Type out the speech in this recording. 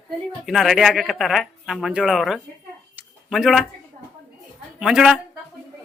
ಇನ್ನ ರೆಡಿ ಆಗಕತ್ತಾರ ನಮ್ಮ ಮಂಜುಳ ಅವರು. ಮಂಜುಳಾ, ಮಂಜುಳಾ.